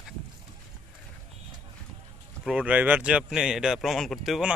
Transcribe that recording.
Pro driver যে আপনি, এটা প্রমাণ করতে হইব না।